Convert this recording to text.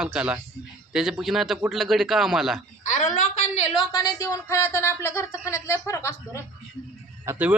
मालकाला, त्याच्यापेक्षा नाही तर कुठला गडी कामाला. अरे लोकांनी देऊन खाण्यात आणि आपल्या घरचं खाण्यात लय फरक असतो रे. आता वेळ.